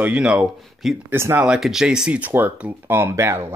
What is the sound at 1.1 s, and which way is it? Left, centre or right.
Speech, right.